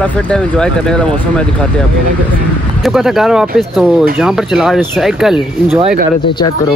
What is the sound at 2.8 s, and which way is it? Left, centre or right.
Speech, centre.